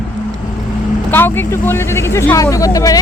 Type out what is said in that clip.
কাউকে একটু বললে যদি কিছু সাহায্য করতে পারে।